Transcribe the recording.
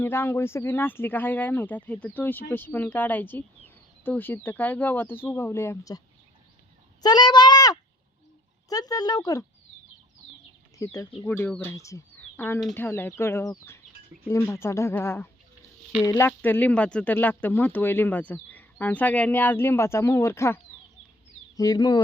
रांगोळी सगळी नाचली का हाय काय माहिती. आता इथं तुळशी पशी पण काढायची. तुळशी तर काय गावातच उगावलंय आमच्या. चल ए बाळा, चल चल लवकर. इथं गुढी उभरायची आणून ठेवलाय कळक, लिंबाचा ढगा. हे लागतं लिंबाचं तर लागतं, महत्व आहे लिंबाचं. आणि सगळ्यांनी आज लिंबाचा मोहर खा. हे मोहर.